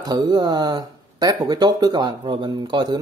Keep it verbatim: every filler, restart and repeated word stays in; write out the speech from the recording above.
Thử uh, test một cái chốt trước các bạn, rồi mình coi thử.